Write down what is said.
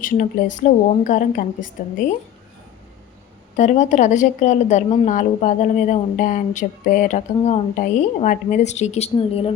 కూర్చున్న ప్లేస్లో ఓంకారం కనిపిస్తుంది. తర్వాత రథచక్రాలు ధర్మం నాలుగు పాదాల మీద ఉంటాయని చెప్పే రకంగా ఉంటాయి. వాటి మీద శ్రీకృష్ణుని లీలలు.